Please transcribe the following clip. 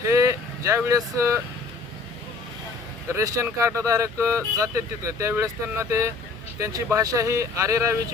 हे ज्यावेळेस रेशन कार्डधारक जाते तिथे, त्यावेळेस त्यांना ते त्यांची भाषा ही आरेरावीची.